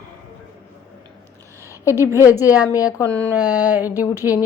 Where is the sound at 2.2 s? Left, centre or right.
Centre.